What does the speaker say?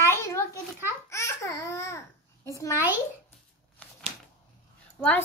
रो के दिखाओ। स्माइल।